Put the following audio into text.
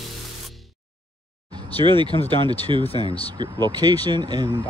So really it comes down to two things, location and